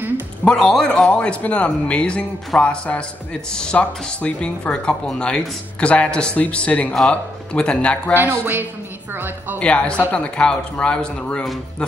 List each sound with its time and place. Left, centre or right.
0.5 s speech: centre
8.1 s speech: right
9.6 s speech: centre